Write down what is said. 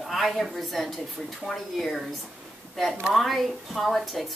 I have resented for 20 years that my politics